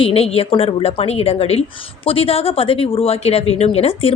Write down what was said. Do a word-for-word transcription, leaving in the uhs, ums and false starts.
இணை இயக்குனர் உள்ள பணியிடங்களில் புதிதாக பதவி உருவாக்கிட வேண்டும் என.